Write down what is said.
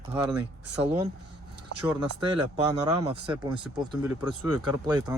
Гарний салон, чорна стеля, панорама, все повністю по автомобілю працює, CarPlay та.